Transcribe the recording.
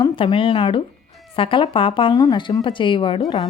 తమిళనాడు. సకల పాపాలను నశింపచేయువాడు.